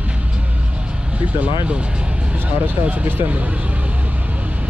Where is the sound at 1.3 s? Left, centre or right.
Right.